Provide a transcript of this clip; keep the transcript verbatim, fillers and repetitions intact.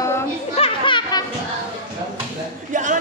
Ya Allah.